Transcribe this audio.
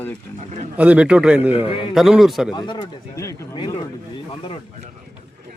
అదే metro train Penamaluru sir అది.